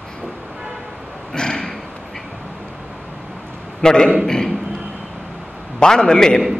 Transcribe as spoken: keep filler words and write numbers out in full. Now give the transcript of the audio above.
ನೋಡಿ, ಬಾಣನಲ್ಲಿ.